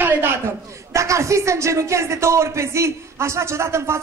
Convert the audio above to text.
Dată. Dacă ar fi să îngenunchez de două ori pe zi, aș face o dată în fața.